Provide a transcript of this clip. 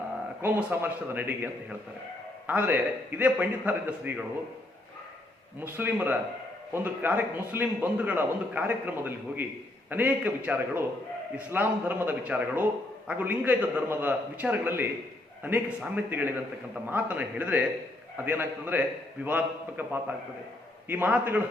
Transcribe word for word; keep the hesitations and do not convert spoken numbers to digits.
ಕೋಮು ಸಾಮರಸ್ಯದ ನಡಿಗೆ ಅಂತ ಹೇಳ್ತಾರೆ. ಆದರೆ ಇದೇ ಪಂಡಿತಾರಾಧ್ಯ ಶ್ರೀಗಳು ಮುಸ್ಲಿಮರ ಒಂದು ಕಾರ್ಯ ಮುಸ್ಲಿಂ ಬಂಧುಗಳ ಒಂದು ಕಾರ್ಯಕ್ರಮದಲ್ಲಿ ಹೋಗಿ ಅನೇಕ ವಿಚಾರಗಳು, ಇಸ್ಲಾಂ ಧರ್ಮದ ವಿಚಾರಗಳು ಹಾಗೂ ಲಿಂಗಾಯತ ಧರ್ಮದ ವಿಚಾರಗಳಲ್ಲಿ ಅನೇಕ ಸಾಮ್ಯತೆಗಳಿವೆ ಅಂತಕ್ಕಂಥ ಮಾತನ್ನು ಹೇಳಿದ್ರೆ ಅದೇನಾಗ್ತಂದ್ರೆ ವಿವಾದಾತ್ಮಕ ಪಾತ್ರ ಆಗ್ತದೆ. ಈ ಮಾತುಗಳು.